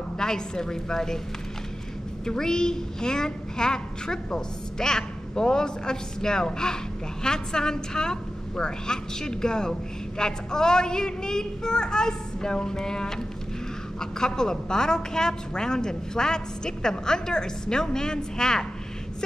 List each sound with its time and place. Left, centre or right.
0.2 s a woman's voice: centre
2.2 s a woman's voice: centre